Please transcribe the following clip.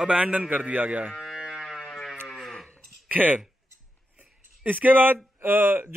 Abandon कर दिया गया है। खैर, इसके बाद।